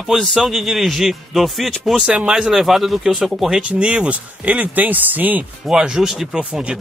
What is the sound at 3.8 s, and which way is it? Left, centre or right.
Speech, right.